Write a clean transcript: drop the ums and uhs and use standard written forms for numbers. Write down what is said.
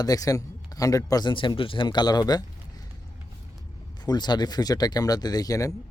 দেখছেন 100% same to same colour হবে। ফুল শাড়ির ফিউচারটা ক্যামেরাতে দেখিয়ে নেন।